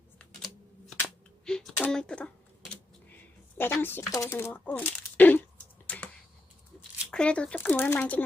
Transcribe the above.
너무 이쁘다. 4장씩 넣어준 것 같고 그래도 조금 오랜만에 찍는.